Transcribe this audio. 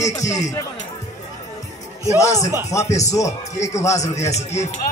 Que o Lázaro, uma pessoa, queria que o Lázaro viesse aqui.